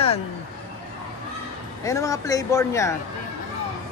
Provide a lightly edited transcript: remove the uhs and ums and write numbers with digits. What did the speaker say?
Ayan ang mga flavor niya. Ito yung ano.